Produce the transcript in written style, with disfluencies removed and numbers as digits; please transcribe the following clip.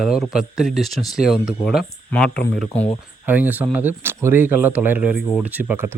அதாவது ஒரு 10 அடி டிஸ்டன்ஸ்லேயே வந்து கூட மாற்றம் இருக்கும். அவங்க சொன்னது ஒரே கல்லாக 900 அடி வரைக்கும் ஓடிச்சு பக்கத்தில்.